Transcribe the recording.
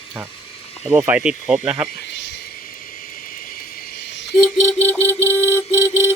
ระบบไฟติดครบนะครับ